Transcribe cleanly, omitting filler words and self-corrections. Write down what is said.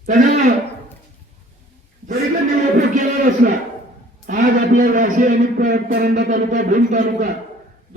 त्याच्यामुळं जरी त्यांनी उपयोग केला नसला, आज आपल्या वाशी आणि परंडा तालुका, भूम तालुका.